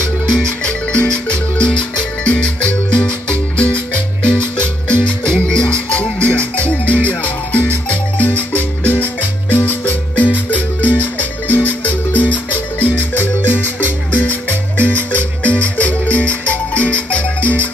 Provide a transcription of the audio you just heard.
Cumbia, cumbia, cumbia.